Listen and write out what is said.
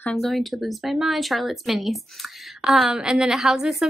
I'm going to lose my mind, Charlotte's Minis. And then it houses some